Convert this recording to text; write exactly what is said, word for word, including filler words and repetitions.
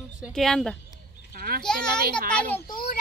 ¿Qué anda? Ah, que la dejaron.